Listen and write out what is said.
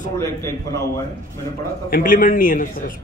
Control act एक बना हुआ है, मैंने पढ़ा था। इम्प्लीमेंट नहीं है ना सर।